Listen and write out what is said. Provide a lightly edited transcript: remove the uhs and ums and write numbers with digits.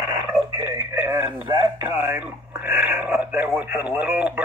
Okay, and that time there was a little